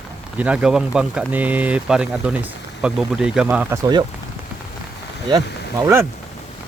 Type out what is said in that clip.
Ginagawang bangka ni Paring Adonis pagbubudiga, mga kasuyo. Ayan, maulan.